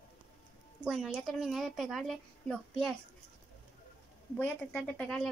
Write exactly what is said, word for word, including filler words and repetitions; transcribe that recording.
Bueno, ya terminé de pegarle los pies. Voy a tratar de pegarle.